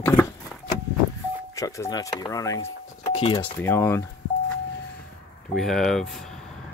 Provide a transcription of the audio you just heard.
Truck doesn't have to be running. The key has to be on. Do we have?